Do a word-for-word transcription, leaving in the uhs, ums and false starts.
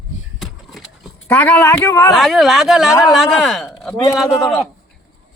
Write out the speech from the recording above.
કાકા, લાગ્યું મારે. લાગે લાગે લાગે લાગે, અભી લાગતો તો.